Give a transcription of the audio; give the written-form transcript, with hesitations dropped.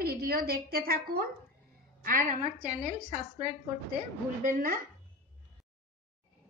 Video দেখতে থাকুন আর আমার চ্যানেল সাবস্ক্রাইব করতে ভুলবেন না।